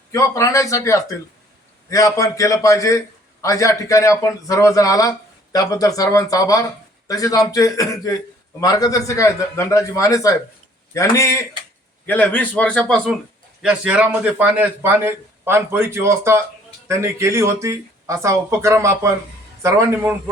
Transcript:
किंवा प्राण्यांसाठी असतील, हे आपण केलं पाहिजे. आज या ठिकाणी आपण सर्वजण आलात त्याबद्दल सर्वांचा आभार. तसेच आमचे जे मार्गदर्शक आहेत धनराजी माने साहेब यांनी गेल्या 20 वर्षापासून या शहरामध्ये पानपोईची व्यवस्था त्यांनी केली होती. असा उपक्रम आपण सर्वांनी मिळून.